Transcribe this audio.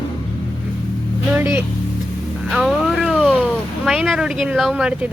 ನೋಡಿ, ಅವರು ಮೈನರ್ ಹುಡುಗಿನ ಲವ್ ಮಾಡ್ತಿದ್ದಾರೆ.